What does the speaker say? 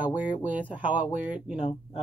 I wear it with, how I wear it, you know.